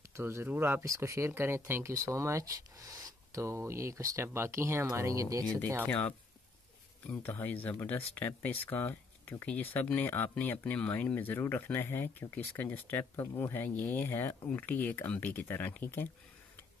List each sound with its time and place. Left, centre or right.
0.1 s speech: right
0.8 s speech: right
5.9 s speech: centre
7.2 s speech: left